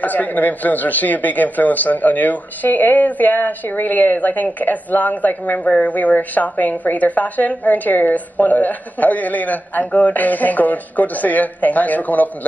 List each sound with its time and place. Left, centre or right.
0.0 s a woman's voice: left
5.6 s a woman's voice: left